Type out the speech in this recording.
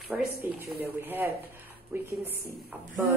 First picture that we have, we can see a